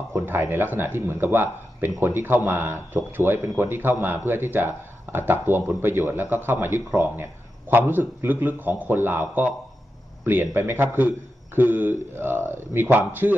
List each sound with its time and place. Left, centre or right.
0.1 s a man's voice: right
10.2 s a man's voice: right